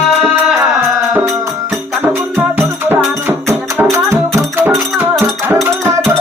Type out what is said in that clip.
కనుకున్న కొడుకులాను ఎట్లా సాదుకుంటుమమ్మా? కనుకున్న.